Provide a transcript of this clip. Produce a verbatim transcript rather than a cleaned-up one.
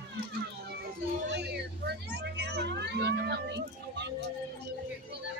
You want to help me?